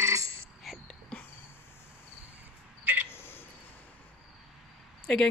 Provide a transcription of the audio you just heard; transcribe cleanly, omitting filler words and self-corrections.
Again.